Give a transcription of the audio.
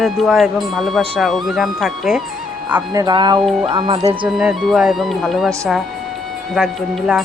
দোয়া এবং ভালোবাসা অবিরাম থাকবে। আপনারাও আমাদের জন্য দোয়া এবং ভালোবাসা রাখবেন বলে।